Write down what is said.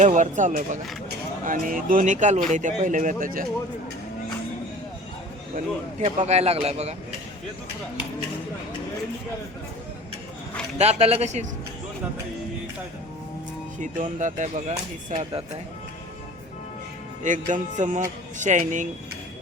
व्यवहार चालू आहे बघा आणि दोन्ही कालवडे त्या पहिल्या वेताच्या, पण ठेपा काय लागलाय बघा. दाताला कशी? ही दोन दात आहे बघा, ही सहा दात आहे. एकदम चमक, शायनिंग.